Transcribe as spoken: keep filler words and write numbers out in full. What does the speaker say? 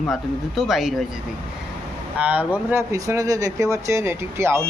মাধ্যমে কিন্তু বাইর হয়ে যাবে। আর বন্ধুরা, পিছনে যে দেখতে পাচ্ছেন এটি একটি আউট।